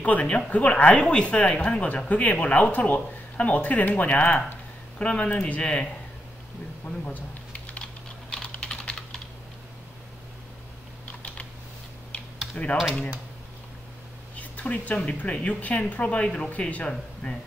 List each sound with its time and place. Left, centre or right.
0.0 s speech: left
7.8 s typing: centre
12.6 s speech: left
14.3 s a sound: left
15.0 s speech: left